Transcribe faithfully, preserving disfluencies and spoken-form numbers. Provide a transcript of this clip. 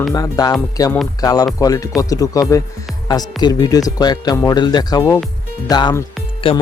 না, দাম কেমন, কালার কোয়ালিটি কতটুকু হবে, আজকের ভিডিওতে কয়েকটা মডেল দেখাবো, দাম কেমন।